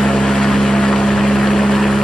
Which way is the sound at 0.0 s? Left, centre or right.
Centre.